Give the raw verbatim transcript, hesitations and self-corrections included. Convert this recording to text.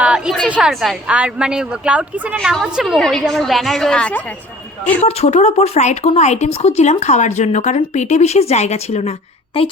ইচ্ছে সরকার। আর মানে ক্লাউড কিচেনের নাম হচ্ছে মোহ, এই যে আমার ব্যানার রয়েছে। আচ্ছা আচ্ছা। এরপর ছোটোর ওপর ফ্রাইড কোনো আইটেমস খুঁজছিলাম খাওয়ার জন্য, কারণ পেটে বিশেষ জায়গা ছিল না, তাই।